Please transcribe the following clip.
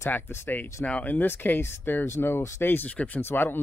Attack the stage. Now, in this case, there's no stage description, so I don't